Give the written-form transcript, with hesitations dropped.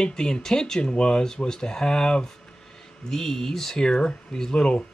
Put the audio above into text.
I think the intention was to have these here, these little